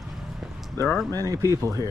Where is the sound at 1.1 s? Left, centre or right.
Right.